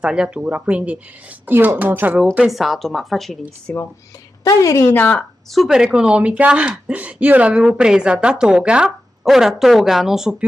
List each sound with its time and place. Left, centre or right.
0.0 s a woman's voice: centre
2.4 s a woman's voice: centre
3.7 s a woman's voice: centre
4.5 s a woman's voice: left
4.9 s a woman's voice: left
5.5 s a woman's voice: centre
5.9 s a woman's voice: centre